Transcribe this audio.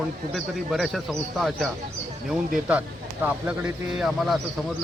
पण कुठेतरी बऱ्याचशा संस्था अशा नेऊन देतात, तर आपल्याकडे ते आम्हाला असं समजलं.